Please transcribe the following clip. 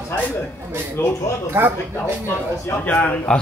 Teile. Motor, das kriegt er auch mal aus Japan.